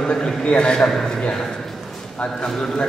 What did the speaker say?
ഒന്ന് ക്ലിക്ക് ചെയ്യാനായിട്ട് അഭ്യർത്ഥിക്കുകയാണ്. ആ കമ്പ്യൂട്ടറിലെ.